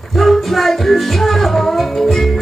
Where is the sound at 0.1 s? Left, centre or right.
Centre.